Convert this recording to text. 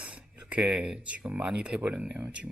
이렇게 지금 많이 돼버렸네요. 지금.